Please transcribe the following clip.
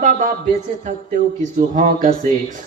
বাবা বেঁচে থাকতেও কিছু হক আছে।